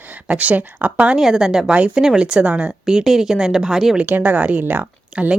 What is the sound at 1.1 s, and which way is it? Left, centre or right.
A woman's voice, centre.